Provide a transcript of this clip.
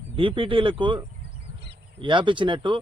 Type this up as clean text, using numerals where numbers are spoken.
బీపీటీలకు app ఇచ్చినట్టు.